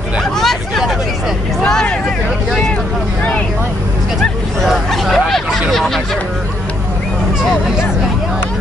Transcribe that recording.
That's what he said. He said, Get them all back there.